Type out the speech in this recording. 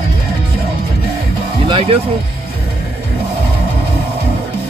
You like this one?